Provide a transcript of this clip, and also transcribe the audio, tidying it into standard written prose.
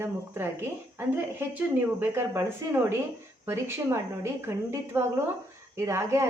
ಮುಕ್ತರಾಗಿ. ಅಂದರೆ ಹೆಚ್ಚು ನೀವು ಬೇಕಾದ್ರೆ ಬಳಸಿ ನೋಡಿ, ಪರೀಕ್ಷೆ ಮಾಡಿ ನೋಡಿ, ಖಂಡಿತವಾಗ್ಲೂ ಇದಾಗೇ.